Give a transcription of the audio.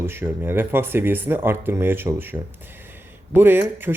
Çalışıyorum. Yani refah seviyesini arttırmaya çalışıyorum. Buraya köşe